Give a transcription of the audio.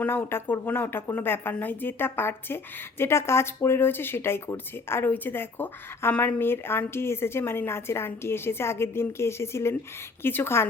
না, ওটা করবো না, ওটা কোনো ব্যাপার নয়। যেটা পারছে, যেটা কাজ পড়ে রয়েছে সেটাই করছে। আর ওই যে দেখো আমার মেয়ের আন্টি এসেছে, মানে নাচের আন্টি এসেছে, আগের দিনকে এসেছিলেন কিছু খান।